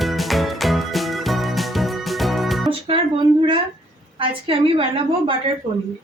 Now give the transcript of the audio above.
নমস্কার বন্ধুরা, আজকে আমি বানাবো বাটার পনির।